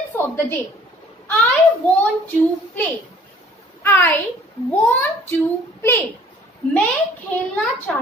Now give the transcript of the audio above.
Of the day. I want to play. I want to play. मैं खेलना चाहता।